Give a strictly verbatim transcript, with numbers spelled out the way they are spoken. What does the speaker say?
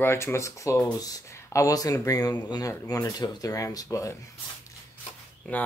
Garage must close. I was gonna bring in one or two of the Rams, but nah.